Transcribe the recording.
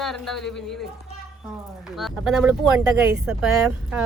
അപ്പൊ നമ്മൾ പോവണ്ട ഗൈസ്. അപ്പൊ.